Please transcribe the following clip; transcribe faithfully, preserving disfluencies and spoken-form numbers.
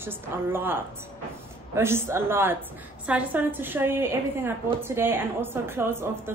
Just a lot. It was just a lot. So I just wanted to show you everything I bought today and also close off the